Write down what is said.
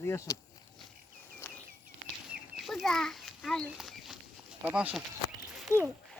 এদিকে আসো। বাবা আসো। কি?